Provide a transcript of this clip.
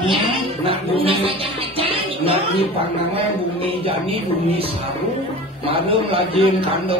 Nak bumi, nak nyi pang nawang bumi jani, bumi saru, mara mlajin kanda.